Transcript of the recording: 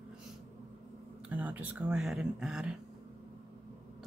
And I'll just go ahead and add.